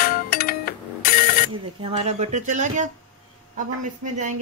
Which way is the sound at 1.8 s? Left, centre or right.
Centre.